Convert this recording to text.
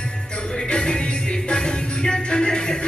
तोर गगरी से पानी गुया छलकत।